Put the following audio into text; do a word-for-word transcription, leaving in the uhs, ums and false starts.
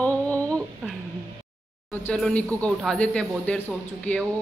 तो चलो निक्कू को उठा देते हैं, बहुत देर सो चुकी है वो।